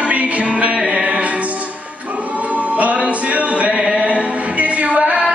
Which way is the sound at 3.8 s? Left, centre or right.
Right.